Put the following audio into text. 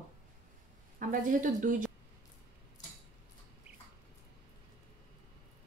আমরা যেহেতু দুই।